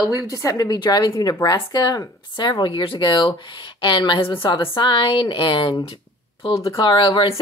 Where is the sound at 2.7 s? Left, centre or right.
Left.